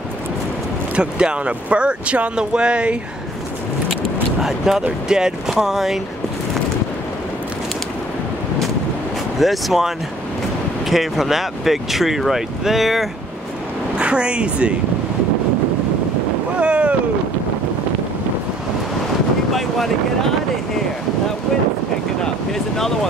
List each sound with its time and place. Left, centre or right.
0.9 s speech: centre
4.4 s speech: centre
9.4 s speech: centre
13.9 s speech: right
16.5 s boat: right
22.2 s speech: centre